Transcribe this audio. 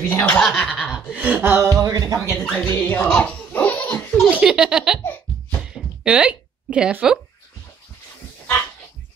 Now. Oh, we're gonna come and get the Toby. Oh. Hey, careful.